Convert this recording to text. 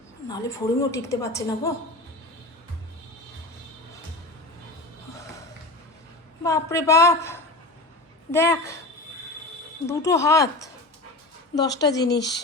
নাহলে ফড়িংও টিকতে পারছে না গো। বাপরে বাপ, দেখ দুটো হাত 10টা জিনিস।